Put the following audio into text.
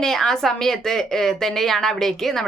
ആ സമയത്ത് തന്നെയാണ് അവിടേക്ക് നമ്മുടെ